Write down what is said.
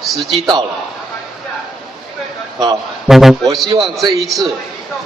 时机到了，啊，我希望这一次。